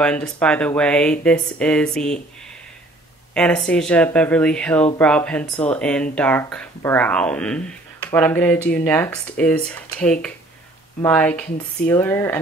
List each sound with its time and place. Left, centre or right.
0.0 s speech: centre
3.3 s speech: centre